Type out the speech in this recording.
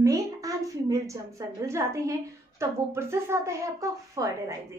Male and female germ cell मिल जाते हैं, तब वो प्रोसेस आता है आपका फर्टिलाइजेशन।